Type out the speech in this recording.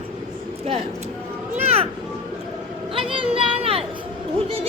না।